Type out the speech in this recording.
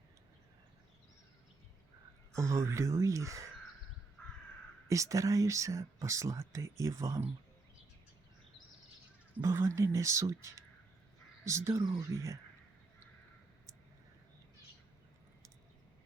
Ловлю їх і стараюся послати і вам, бо вони несуть здоров'я.